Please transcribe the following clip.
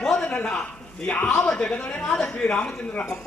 ಹೋದನಲ್ಲ, ಯಾವ ಜಗದೊಡೆಯನಾದ ಶ್ರೀರಾಮಚಂದ್ರನ.